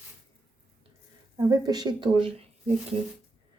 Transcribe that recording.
А ви пишіть теж, які.